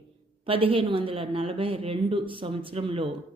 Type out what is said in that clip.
1542 సంవత్సరంలో.